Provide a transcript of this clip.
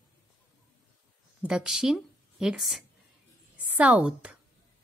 दक्षिण, it's south.